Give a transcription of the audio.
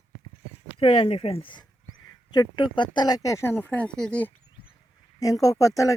చూడండి ఫ్రెండ్స్, చుట్టూ కొత్త లొకేషన్ ఫ్రెండ్స్. ఇది ఇంకో కొత్త.